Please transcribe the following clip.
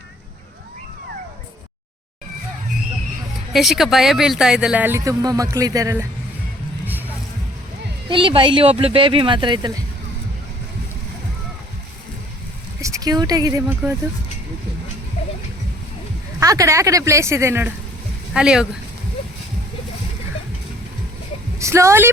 ಯಶಿಕ ಭಯ ಬೀಳ್ತಾ ಇದ್ದಲ್ಲ, ಅಲ್ಲಿ ತುಂಬ ಮಕ್ಕಳಿದ್ದಾರಲ್ಲ. ಇಲ್ಲಿ ಬಾ, ಇಲ್ಲಿ ಒಬ್ಳು ಬೇಬಿ ಮಾತ್ರ ಇದ್ದಲ್ಲ. ಎಷ್ಟು ಕ್ಯೂಟ್ ಆಗಿದೆ ಮಗು ಅದು. ಆ ಕಡೆ ಆ ಕಡೆ ಪ್ಲೇಸ್ ಇದೆ ನೋಡು, ಅಲ್ಲಿ ಹೋಗು. ಸ್ಲೋಲಿ.